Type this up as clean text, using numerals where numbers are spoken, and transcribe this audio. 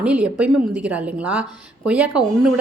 அணில் எப்பயுமே முந்திக்கிறா இல்லைங்களா? கொய்யாக்காய் ஒன்று விட.